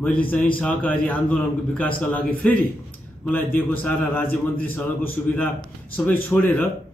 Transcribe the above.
मैले चाहिँ सहकारी आन्दोलनको विकासका लागि फेरि मलाई दिएको सारा राज्य मन्त्री सडकको सुविधा सबै छोडेर।